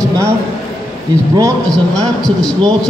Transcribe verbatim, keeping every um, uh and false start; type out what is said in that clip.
Mouth. He is brought as a lamb to the slaughter.